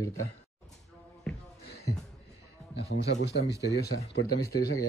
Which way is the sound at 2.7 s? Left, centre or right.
Left.